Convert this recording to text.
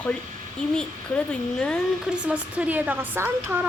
이미 그래도 있는 크리스마스 트리에다가 산타.